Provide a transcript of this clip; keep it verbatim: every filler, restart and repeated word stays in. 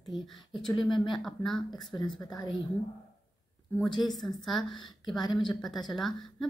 हैं। एक्चुअली मैं मैं अपना एक्सपीरियंस बता रही हूँ। मुझे इस संस्था के बारे में जब पता चला, मैं।